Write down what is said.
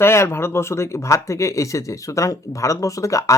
আর ভারতবর্ষ থেকে, ভাত থেকে এসেছে। সুতরাং ভারতবর্ষ থেকে।